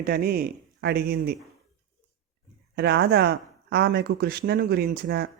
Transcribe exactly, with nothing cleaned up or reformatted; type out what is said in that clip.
అని అడిగింది. రాధ ఆమెకు కృష్ణను గురించిన.